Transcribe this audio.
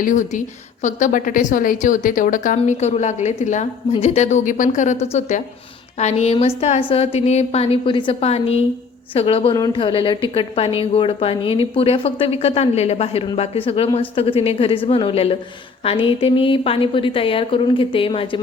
होती. फक्त बटाटे सोलायचे होते, तेवढं काम मी करू लागले तिला, म्हणजे त्या दोघी पण करतच होत्या. आणि मस्त असं तिने पाणीपुरीचं पाणी सगळं बनवून ठेवलेलं, तिखट पाणी, गोड पाणी आणि पुऱ्या फक्त विकत आणलेल्या बाहेरून, बाकी सगळं मस्त तिने घरीच बनवलेलं. आणि ते मी पाणीपुरी तयार करून घेते माझी.